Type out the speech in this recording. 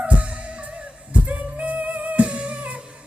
สิ่งนี้